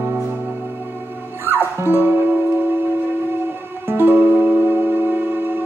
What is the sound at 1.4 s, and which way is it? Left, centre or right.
Music, right.